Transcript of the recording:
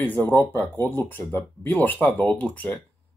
Iz Evrope ako odluče da bilo šta da odluče,